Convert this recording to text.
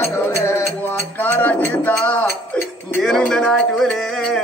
ఓ అక్క రజిత నేనున్న నాటోలే.